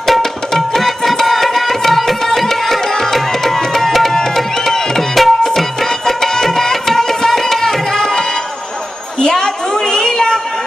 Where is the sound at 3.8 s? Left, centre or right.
Centre.